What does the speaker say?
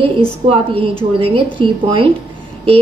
इसको आप यहीं छोड़ देंगे 3.8।